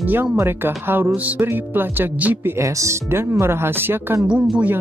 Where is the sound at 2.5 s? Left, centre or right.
Right.